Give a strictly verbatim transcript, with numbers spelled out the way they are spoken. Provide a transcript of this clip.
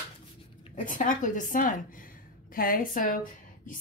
Exactly, the sun. Okay, so